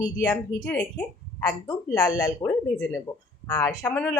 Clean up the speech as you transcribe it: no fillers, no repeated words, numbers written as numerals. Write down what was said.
Medium হিটে রেখে একদম লাল লাল করে ভেজে নেব। আর সামান্য।